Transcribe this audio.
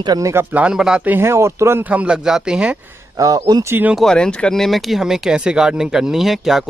करने का प्लान बनाते हैं और तुरंत हम लग जाते हैं उन चीज़ों को अरेंज करने में कि हमें कैसे गार्डनिंग करनी है, क्या।